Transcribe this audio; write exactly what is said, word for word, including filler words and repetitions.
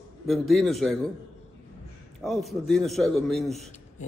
במדינות אלו. אלץ מדינות אלו means.